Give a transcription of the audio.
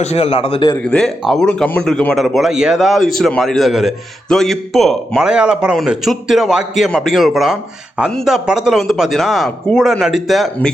விஷயங்கள் நடந்துகிட்டே இருக்குது. அவரும் கம்முன்னு இருக்க மாட்டார் போல, ஏதாவது இஷ்யூல மாட்டிட்டு தான் இருக்காரு. ஸோ இப்போ மலையாள படம் ஒன்று, சுத்திர வாக்கியம் அப்படிங்கிற ஒரு படம். அந்த படத்தில் வந்து பார்த்தீங்கன்னா கூட நடித்த